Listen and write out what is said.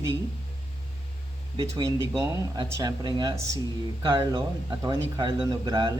Between Digong at syempre nga si Carlo, Attorney Karlo Nograles.